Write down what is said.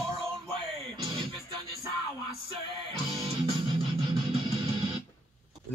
Own way, if it's done just how I say.